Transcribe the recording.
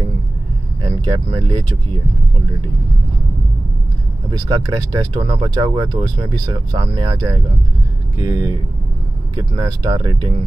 NCAP में ले चुकी है ऑलरेडी। अब इसका क्रैश टेस्ट होना बचा हुआ है, तो इसमें भी सामने आ जाएगा कि कितना स्टार रेटिंग।